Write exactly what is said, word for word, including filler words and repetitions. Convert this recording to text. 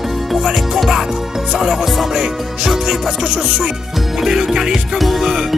On va les combattre sans leur ressembler. Je crie parce que je suis. On délocalise comme on veut.